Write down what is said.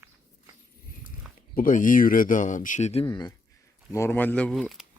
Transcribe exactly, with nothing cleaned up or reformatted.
Bu da iyi üredi ha. Bir şey diyeyim mi? Normalde bu.